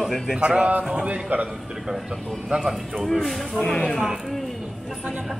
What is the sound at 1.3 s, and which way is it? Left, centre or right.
Speech, right.